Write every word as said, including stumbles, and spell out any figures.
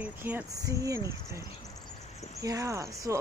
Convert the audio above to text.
You can't see anything. Yeah, so.